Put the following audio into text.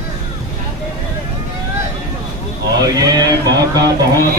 और ये मौका बहुत।